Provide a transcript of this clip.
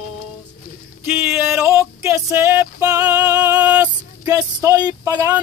Quiero que sepas que estoy pagando.